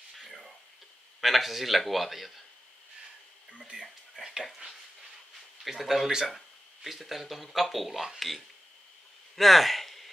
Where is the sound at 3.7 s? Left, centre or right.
Right.